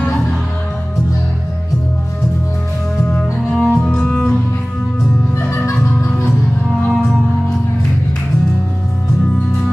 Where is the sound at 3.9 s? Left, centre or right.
Centre.